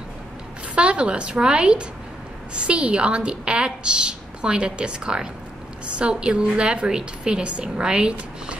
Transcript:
Fabulous, right? See on the edge point at this card. So elaborate finishing, right?